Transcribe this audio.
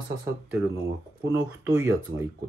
刺さってるのが、ここの太いやつが1個。